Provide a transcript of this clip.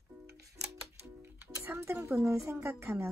3등분을 생각하면서.